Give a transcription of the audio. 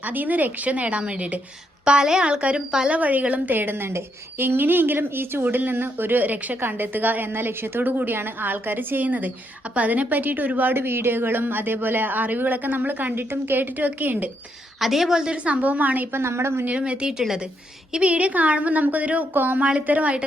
അതിൽ നിന്ന് രക്ഷ നേടാൻ വേണ്ടിയിട്ട് പല ആൾക്കാരും പല വഴികളും തേടുന്നുണ്ട്. എങ്ങനെയെങ്കിലും ഈ ചൂടിൽ നിന്ന് ഒരു രക്ഷ കണ്ടെത്തുക എന്ന ലക്ഷ്യത്തോടു കൂടിയാണ് ആൾക്കാർ ചെയ്യുന്നത്. അപ്പോൾ അതിനെ പറ്റിയിട്ട് ഒരുപാട് വീഡിയോകളും അതേപോലെ അറിവുകളൊക്കെ നമ്മൾ കണ്ടിട്ടും കേട്ടിട്ടും ഒക്കെ ഉണ്ട്. അതേപോലത്തെ ഒരു സംഭവമാണ് ഇപ്പം നമ്മുടെ മുന്നിലും എത്തിയിട്ടുള്ളത്. ഈ വീഡിയോ കാണുമ്പോൾ നമുക്കതൊരു കോമാളിത്തരമായിട്ട്.